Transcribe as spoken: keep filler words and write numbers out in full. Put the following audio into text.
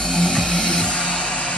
(no speech)